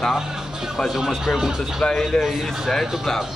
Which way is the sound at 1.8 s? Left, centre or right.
Left.